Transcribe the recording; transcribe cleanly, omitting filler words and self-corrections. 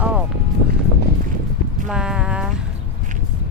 ออก มา